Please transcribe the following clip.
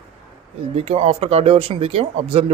It became after cardioversion became absolute.